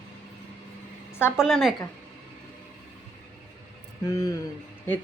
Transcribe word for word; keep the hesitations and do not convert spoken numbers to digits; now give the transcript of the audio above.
सापडलं नाही का? हम्म. हे.